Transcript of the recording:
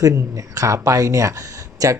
ขึ้นเนี่ยขาไปเนี่ยจะ